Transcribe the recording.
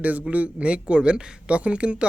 ড্রেসগুলো মেক করবেন তখন কিন্তু।